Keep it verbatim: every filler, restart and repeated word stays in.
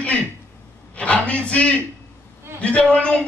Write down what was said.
Li. A midi, li te jwenn yon.